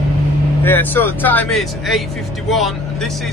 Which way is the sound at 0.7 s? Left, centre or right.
Centre.